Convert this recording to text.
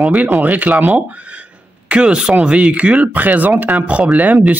En réclamant que son véhicule présente un problème de.